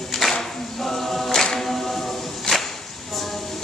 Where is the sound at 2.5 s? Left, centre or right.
Left.